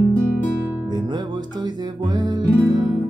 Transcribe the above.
De nuevo estoy de vuelta.